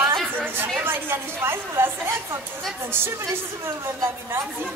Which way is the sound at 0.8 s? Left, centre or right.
Right.